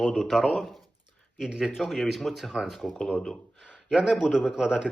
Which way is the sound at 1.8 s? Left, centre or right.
Centre.